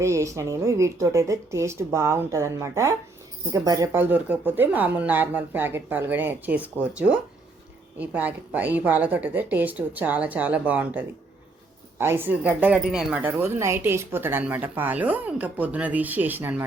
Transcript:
చేసిన నేను. వీటితో అయితే టేస్ట్ బాగుంటుంది అనమాట. ఇంకా బర్రె పాలు దొరకకపోతే మామూలు నార్మల్ ప్యాకెట్ పాలు కూడా చేసుకోవచ్చు. ఈ పాలతో అయితే టేస్ట్ చాలా చాలా బాగుంటుంది. ఐస్ గడ్డ కట్టినాయి అనమాట. రోజు నైట్ వేసిపోతాడు అనమాట పాలు. ఇంకా పొద్దున తీసి చేసిన అనమాట.